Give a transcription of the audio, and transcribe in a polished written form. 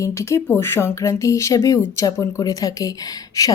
দিনটিকে পৌষ সংক্রান্তি হিসাবে উদযাপন করে থাকে।